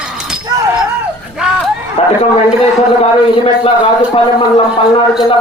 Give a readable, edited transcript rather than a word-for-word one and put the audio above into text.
కటకం వెంకటేశ్వర్లు గారు, ఇనిమెట్ల, రాజుపాలెం మండలం, పల్నాడు జిల్లా.